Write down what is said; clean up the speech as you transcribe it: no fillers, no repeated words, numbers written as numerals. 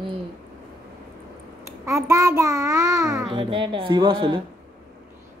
அடாடா. அடடா. சிவா சொல்லு.